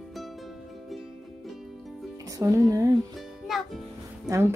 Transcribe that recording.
Sono não. Não. Não.